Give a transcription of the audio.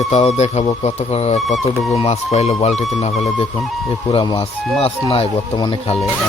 তাও দেখাবো কতটুকু মাছ পাইলো বালতিতে না পাইলে। দেখুন এই পুরা মাছ, মাছ নাই বর্তমানে খালে।